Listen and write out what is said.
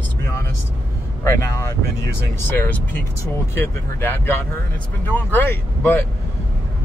To be honest. Right now I've been using Sarah's pink toolkit that her dad got her, and it's been doing great. But